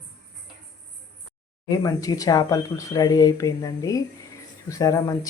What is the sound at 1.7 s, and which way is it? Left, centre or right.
Speech, centre.